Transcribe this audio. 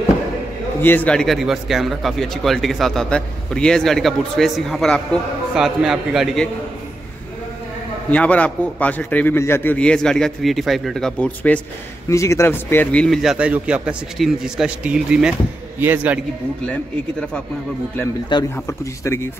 ये इस गाड़ी का रिवर्स कैमरा काफ़ी अच्छी क्वालिटी के साथ आता है। और ये इस गाड़ी का बूट स्पेस, यहाँ पर आपको साथ में आपकी गाड़ी के यहाँ पर आपको पार्सल ट्रे भी मिल जाती है। और ये इस गाड़ी का 385 लीटर का बूट स्पेस। नीचे की तरफ स्पेयर व्हील मिल जाता है जो कि आपका 16 इंच का स्टील रिम है। ये इस गाड़ी की बूट लैम्प, एक ही तरफ आपको यहाँ पर बूट लैम्प मिलता है। और यहाँ पर कुछ इस तरीके की।